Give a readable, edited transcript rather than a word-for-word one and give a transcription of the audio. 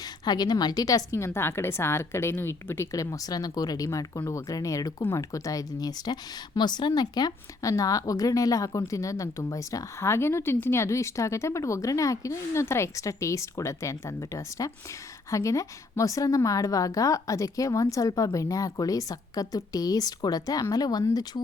ಹಾಗೆಯೇ multi tasking ಅಂತ ಆ ಕಡೆ ಸಾರು ಕಡೆನೂ ಇಟ್ಬಿಟ್ಟು ಈ ಕಡೆ ಮೊಸರನ್ನಕ್ಕೂ ರೆಡಿ ಮಾಡಿಕೊಂಡು ಒಗ್ಗರಣೆ ಎರಡಕ್ಕೂ ಮಾಡ್ಕೋತಾ ಇದ್ದೀನಿ ಅಷ್ಟೇ. ಮೊಸರನ್ನಕ್ಕೆ ಒಗ್ಗರಣೆ ಎಲ್ಲ ಹಾಕೊಂಡು ತಿನ್ನೋದು ನಂಗೆ ತುಂಬ ಇಷ್ಟ. ಹಾಗೇನೂ ತಿಂತೀನಿ, ಅದು ಇಷ್ಟ ಆಗುತ್ತೆ. ಬಟ್ ಒಗ್ಗರಣೆ ಹಾಕಿದ್ದು ಇನ್ನೊಂಥರ ಎಕ್ಸ್ಟ್ರಾ ಟೇಸ್ಟ್ ಕೊಡುತ್ತೆ ಅಂತ ಅಂದ್ಬಿಟ್ಟು ಅಷ್ಟೇ. ಹಾಗೆಯೇ ಮೊಸರನ್ನ ಮಾಡುವಾಗ ಅದಕ್ಕೆ ಒಂದು ಸ್ವಲ್ಪ ಬೆಣ್ಣೆ ಹಾಕ್ಕೊಳ್ಳಿ, ಸಖತ್ತು ಟೇಸ್ಟ್ ಕೊಡುತ್ತೆ. ಆಮೇಲೆ ಒಂದು ಚೂರು.